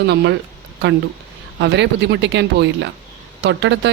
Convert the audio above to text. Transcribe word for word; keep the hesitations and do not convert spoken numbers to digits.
നമ്മൾ കണ്ടു. അവരെ ബുദ്ധിമുട്ടിക്കാൻ പോയില്ല. തൊട്ടടുത്ത.